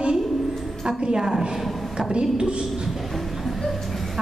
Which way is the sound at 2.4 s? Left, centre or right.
Right.